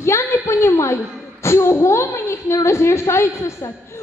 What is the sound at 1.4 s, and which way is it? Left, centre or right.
A woman's voice, left.